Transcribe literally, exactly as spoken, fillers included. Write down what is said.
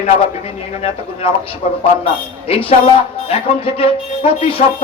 না বা বিভিন্ন ইউনিয়ন নেতা কর্মীরা আমাকে সেভাবে পান না। ইনশাল্লাহ এখন থেকে প্রতি সপ্তাহে।